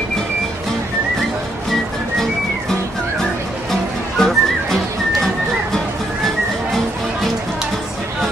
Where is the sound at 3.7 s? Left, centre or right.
Centre.